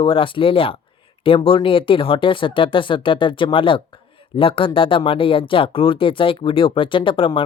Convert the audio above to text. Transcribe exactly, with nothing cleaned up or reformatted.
वर असलेल्या टेंभुर्णी येथील हॉटेल सत्याहत्तर सत्याहत्तरचे मालक लखनदादा माने यांच्या क्रूरतेचा एक व्हिडिओ प्रचंड प्रमाणात.